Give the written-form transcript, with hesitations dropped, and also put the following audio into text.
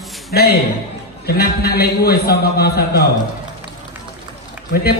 D ចំណាត់ថ្នាក់លេខ1 សូមអបអរសាទរ។ មួយទៀត។